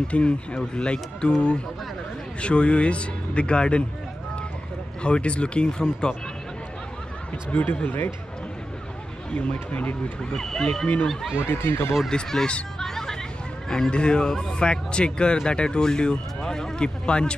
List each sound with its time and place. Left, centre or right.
0.1 s speech: left
5.0 s speech: left
7.5 s speech: left
9.3 s speech: left
10.3 s speech: centre
11.4 s speech: left
12.1 s speech: centre
12.7 s hubbub: centre
13.7 s speech: centre